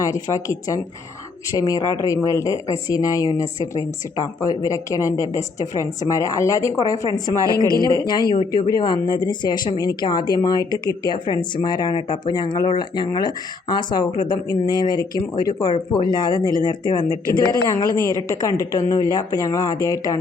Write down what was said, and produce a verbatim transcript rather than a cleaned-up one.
Arifa kitchen, Shameera dream world, Raseena Yunus dreams കേട്ടോ. അപ്പോൾ ഇവരൊക്കെയാണ് എന്റെ ബെസ്റ്റ് ഫ്രണ്ട്സുമാർ. അല്ലാതെയും കുറേ ഫ്രണ്ട്സുമാരൊക്കെ ഉണ്ട്. ഞാൻ യൂട്യൂബിൽ വന്നതിന് ശേഷം എനിക്ക് ആദ്യമായിട്ട് കിട്ടിയ ഫ്രണ്ട്സുമാരാണ് കേട്ടോ. അപ്പോൾ ഞങ്ങളുള്ള ഞങ്ങൾ ആ സൗഹൃദം ഇന്നേ വരയ്ക്കും ഒരു കുഴപ്പമില്ലാതെ നിലനിർത്തി വന്നിട്ടുണ്ട്. ഇതുവരെ ഞങ്ങൾ നേരിട്ട് കണ്ടിട്ടൊന്നുമില്ല. അപ്പോൾ ഞങ്ങൾ ആദ്യമായിട്ടാണ്.